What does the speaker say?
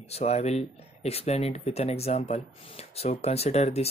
So I will explain it with an example. So consider this.